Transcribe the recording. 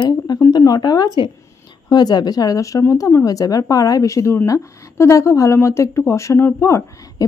এখন তো 9টা বাজে, হয়ে যাবে 10:30টার মধ্যে আমার হয়ে যাবে। আর পাড়ায় বেশি দূর না। তো দেখো ভালো মতো একটু কষানোর পর।